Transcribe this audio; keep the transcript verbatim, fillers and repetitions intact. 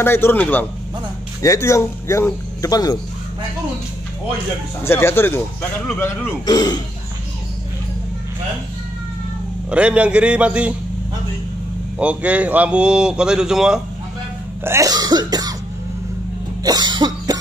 Naik turun itu, Bang. Mana? Ya itu yang yang depan itu. Naik turun. Oh iya bisa. Bisa diatur itu. Belakang dulu, belakang dulu. Rem. Rem yang kiri mati. Mati. Oke, lampu kota hidup semua.